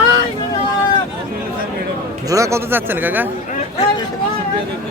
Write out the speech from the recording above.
জোড়া কত চাচ্ছেন কাকা?